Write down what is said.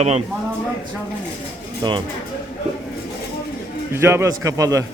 Tamam. Manavlar dışarıdan geliyor. Tamam. Güzel, burası kapalı.